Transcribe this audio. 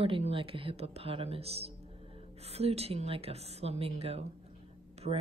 Snorting like a hippopotamus, fluting like a flamingo,